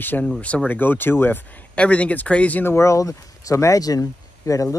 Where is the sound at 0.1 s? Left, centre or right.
Centre.